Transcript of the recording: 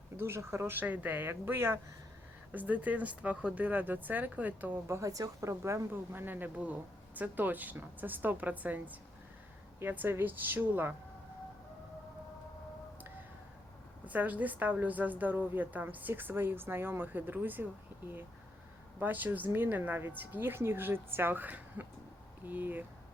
Дуже хороша ідея. Якби я з дитинства ходила до церкви, то багатьох проблем би в мене не було. Це точно, це 100%. Я це відчула. Завжди ставлю за здоров'я там всіх своїх знайомих і друзів і бачу зміни навіть в їхніх життях. І